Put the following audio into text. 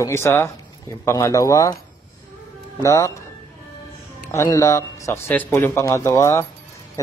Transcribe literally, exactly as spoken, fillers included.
Yung isa, yung pangalawa, lock, unlock, successful yung pangalawa.